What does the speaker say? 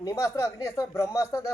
નિમાસ્ત્ર, અગ્નિઅસ્ત્ર, બ્રહ્માસ્ત્ર.